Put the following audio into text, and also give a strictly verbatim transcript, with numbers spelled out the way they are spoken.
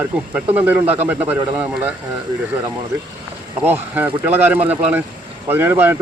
ആർക്കും പെട്ടെന്ന് എന്തെങ്കിലും ഉണ്ടാക്കാൻ പറ്റുന്ന പരിപാടികളാണ് നമ്മുടെ വീഡിയോസ് വരാൻ പോകുന്നത്. അപ്പോൾ കുട്ടികളെ കാര്യം പറഞ്ഞപ്പോഴാണ് പതിനേഴ് പതിനെട്ട്.